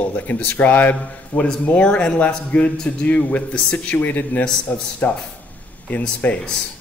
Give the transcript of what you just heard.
That can describe what is more and less good to do with the situatedness of stuff in space.